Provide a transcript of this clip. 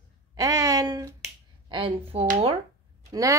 N. N for nest.